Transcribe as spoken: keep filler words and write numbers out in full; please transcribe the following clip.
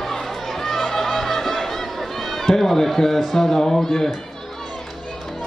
Pevalek sada ovdje.